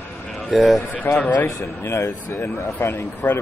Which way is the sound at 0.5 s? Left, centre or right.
Centre.